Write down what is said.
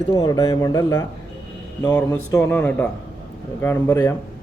തോന്നുന്നു ഡയമണ്ട് അല്ല, നോർമൽ സ്റ്റോണാണ് കേട്ടോ. കാണുമ്പോൾ അറിയാം.